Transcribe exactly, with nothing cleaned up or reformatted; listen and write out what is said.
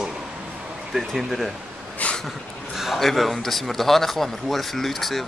Dort hinten. Eben, und dann sind wir da hingekommen, haben wir hure viele Leute gesehen.